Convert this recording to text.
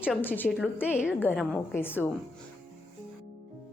ચમચી જેટલું તેલ ગરમ મૂકીશું.